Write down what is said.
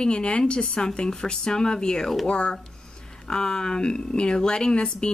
An end to something for some of you, or you know, letting this be